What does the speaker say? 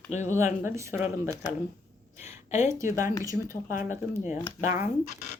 Duygularını da bir soralım bakalım. Evet diyor, ben gücümü toparladım diyor. Ben